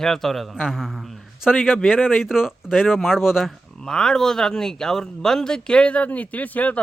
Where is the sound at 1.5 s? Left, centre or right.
Left.